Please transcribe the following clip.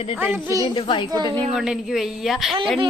എന്റെ ടെൻഷൻ, എന്റെ ഫൈക്കുട്ടനെയും കൊണ്ട് എനിക്ക് വയ്യ.